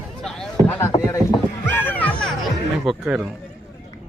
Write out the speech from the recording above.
പൊക്കായിരുന്നു.